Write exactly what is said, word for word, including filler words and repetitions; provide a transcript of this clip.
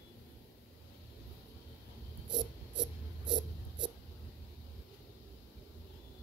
(no speech)